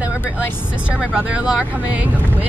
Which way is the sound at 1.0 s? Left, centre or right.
Centre.